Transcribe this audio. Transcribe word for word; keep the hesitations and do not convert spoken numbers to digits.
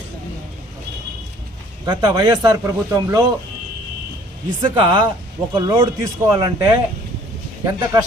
గత వైఎస్ఆర్ ప్రభుత్వంలో ఇసుక ఒక లోడ్ తీసుకోవాలంటే ఎంత కష్టం.